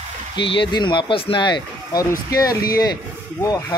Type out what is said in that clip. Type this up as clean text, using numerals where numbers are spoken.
कि ये दिन वापस ना आए और उसके लिए वो।